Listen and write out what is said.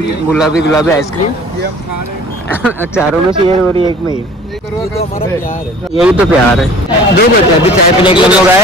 गुलाबी गुलाबी आइसक्रीम चारों में शेयर हो रही है, एक में ही। ये तो हमारा प्यार है, यही तो प्यार है। दो बचे अभी चाय पीने के लिए हम लोग आए।